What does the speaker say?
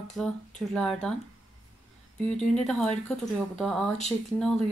Farklı türlerden. Büyüdüğünde de harika duruyor bu da. Ağaç şeklini alıyor.